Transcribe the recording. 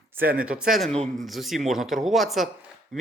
Ціни то ціни, ну, з усім можна торгуватися.